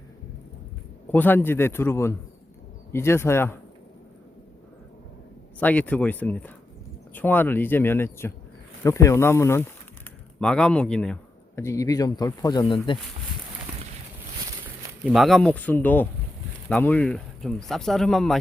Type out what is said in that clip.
고산지대 두릅은 이제서야 싹이 트고 있습니다. 총알을 이제 면했죠. 옆에 요 나무는 마가목이네요. 아직 잎이 좀 덜 퍼졌는데 이 마가목순도 나물 좀 쌉싸름한 맛.